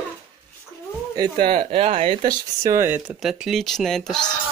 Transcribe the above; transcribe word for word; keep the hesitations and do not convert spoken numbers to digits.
Это, а, это ж все, этот, отлично, это ж.